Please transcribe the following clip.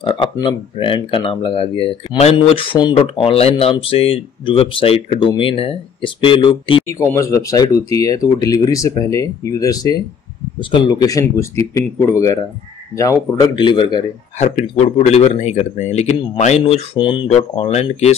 और अपना ब्रांड का नाम लगा दिया है। mynotchphone.online नाम से जो वेबसाइट का डोमेन है, इस पे लोग e commerce website होती है तो वो डिलीवरी से पहले यूजर से उसका लोकेशन पूछती है, पिन कोड वगैरह, जहां वो प्रोडक्ट डिलीवर करे। हर पिन कोड पर डिलीवर नहीं करते हैं, लेकिन mynotchphone.online के